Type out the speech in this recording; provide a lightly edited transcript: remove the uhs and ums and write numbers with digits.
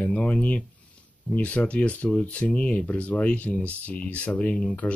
Но они не соответствуют цене и производительности, и со временем каждый.